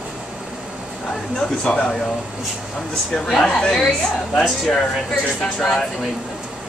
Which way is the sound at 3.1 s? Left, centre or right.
Centre.